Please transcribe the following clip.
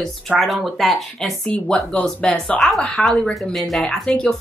Just try it on with that and see what goes best. So I would highly recommend that. I think you'll